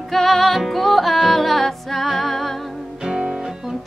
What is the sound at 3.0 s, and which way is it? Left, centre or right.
Music, centre.